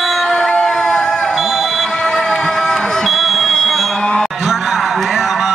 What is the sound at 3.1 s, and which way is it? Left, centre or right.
Buzzer, centre.